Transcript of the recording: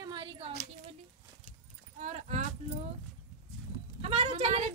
हमारी गांव की होली और आप लोग हमारे चैनल।